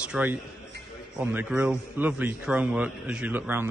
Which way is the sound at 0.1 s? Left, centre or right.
Centre.